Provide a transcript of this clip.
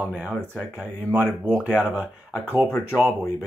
now. It's okay. You might have walked out of a corporate job, or you've